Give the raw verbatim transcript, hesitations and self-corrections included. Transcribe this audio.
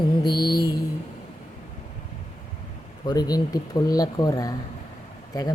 ఉంది. పొరుగింటి పుల్లకూర తెగ.